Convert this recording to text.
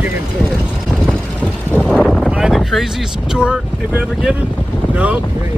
Giving tours. Am I the craziest tour you've ever given? No.